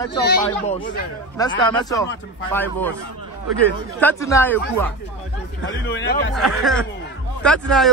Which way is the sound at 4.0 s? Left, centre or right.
Centre.